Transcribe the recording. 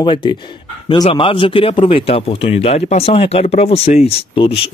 Vai ter. Meus amados, eu queria aproveitar a oportunidade e passar um recado para vocês, todos.